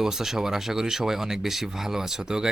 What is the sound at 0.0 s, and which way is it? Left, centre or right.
Speech, centre.